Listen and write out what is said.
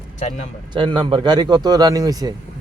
4 number. 4 number. গাড়ি কত running হয়েছে?